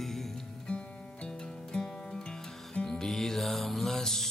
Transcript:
Bir damla.